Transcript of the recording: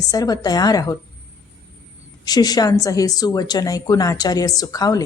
सर्व तयार आहोत. शिष्यांचं हे सुवचन ऐकून आचार्य सुखावले.